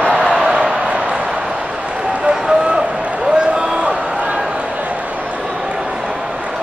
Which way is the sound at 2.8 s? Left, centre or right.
Right.